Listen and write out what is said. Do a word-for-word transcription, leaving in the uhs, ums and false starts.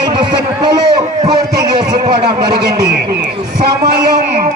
ఐదు సెకండ్లు పూర్తి చేసుకోవడం జరిగింది. సమయం.